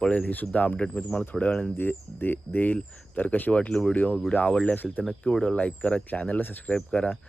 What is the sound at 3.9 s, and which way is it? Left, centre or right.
Speech, left.